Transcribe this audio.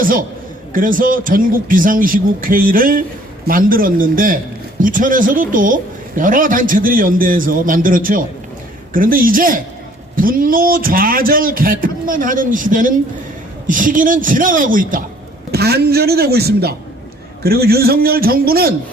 그래서 전국 비상시국회의를 만들었는데 부천에서도 또 여러 단체들이 연대해서 만들었죠. 그런데 이제 분노, 좌절, 개탄만 하는 시기는 지나가고 있다. 반전이 되고 있습니다. 그리고 윤석열 정부는